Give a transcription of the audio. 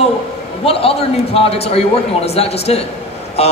What other new projects are you working on? Is that just it?